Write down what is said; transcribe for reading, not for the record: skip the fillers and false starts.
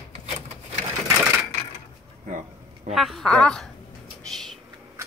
No. Come on. Go. Shh.